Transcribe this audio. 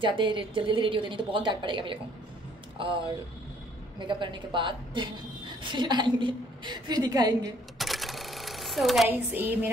जाते जल्दी जल्दी रेडी होते, नहीं तो बहुत डांट पड़ेगा मेरे को। और मेकअप करने के बाद फिर आएंगे, फिर दिखाएंगे। सो गाइस, ये मेरा।